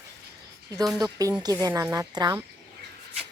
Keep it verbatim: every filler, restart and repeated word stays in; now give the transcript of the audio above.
ಇದೊಂದು ಪಿಂಕ್ ಇದೆ ನನ್ನ ಹತ್ರ.